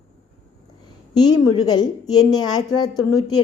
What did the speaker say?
ഈ മുഴുകൽ എന്നെ 1998.